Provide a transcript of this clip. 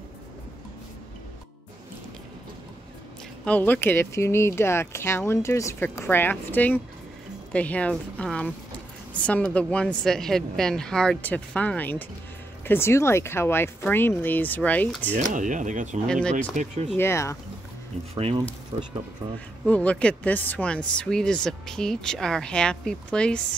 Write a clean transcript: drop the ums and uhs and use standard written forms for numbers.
Oh, look at if you need calendars for crafting, they have some of the ones that had been hard to find. Because you like how I frame these, right? Yeah, they got some really great pictures. Yeah. And frame them, first cup of coffee. Ooh, look at this one. Sweet as a Peach, Our Happy Place.